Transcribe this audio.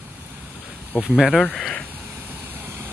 Of matter.